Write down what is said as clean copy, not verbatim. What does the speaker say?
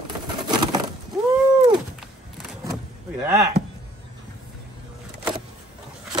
Woo! Look at that.